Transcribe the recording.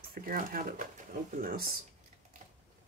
Figure out how to open this.